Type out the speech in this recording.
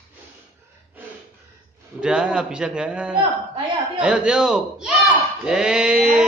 Udah, bisa nggak? Ayo, tiup. Ayo tiup. Yeay.